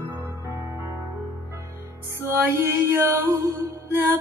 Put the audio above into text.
所以有了。